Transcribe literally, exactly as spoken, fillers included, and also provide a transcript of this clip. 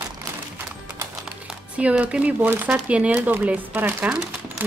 Si yo veo que mi bolsa tiene el doblez para acá.